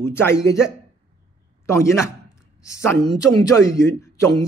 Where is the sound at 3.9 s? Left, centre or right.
Centre.